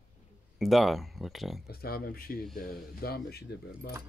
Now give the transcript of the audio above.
Da, vă cred. Asta avem și de dame și de bărbați.